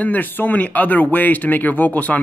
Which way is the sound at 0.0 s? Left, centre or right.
Left.